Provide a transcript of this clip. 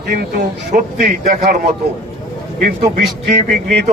কিন্তু সত্যি দেখার মতো, কিন্তু বৃষ্টি বিঘ্নিত।